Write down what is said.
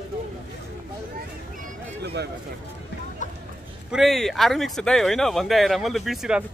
पुरै आर्मिक छ दाइ होइन भन्दै आएर मैले त बिर्सिरहेको छु।